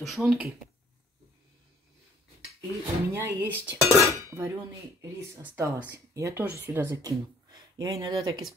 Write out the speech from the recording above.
Тушенки. И у меня есть вареный рис осталось. Я тоже сюда закину. Я иногда так.